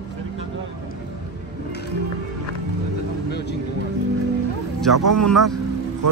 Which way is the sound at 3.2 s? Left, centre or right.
Left.